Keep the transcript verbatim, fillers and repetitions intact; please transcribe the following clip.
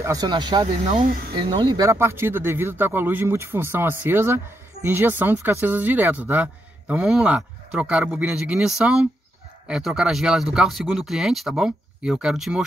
Aciona a chave, ele não, ele não libera a partida devido a estar com a luz de multifunção acesa e injeção de ficar acesa direto, tá? Então vamos lá, trocar a bobina de ignição, é, trocar as velas do carro segundo o cliente, tá bom? E eu quero te mostrar.